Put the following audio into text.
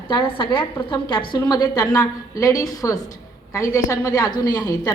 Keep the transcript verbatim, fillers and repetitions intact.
त्या सगळ्यात प्रथम कॅप्सूलमध्ये त्यांना लेडीज फर्स्ट, काही देशांमध्ये अजूनही आहे. त्या.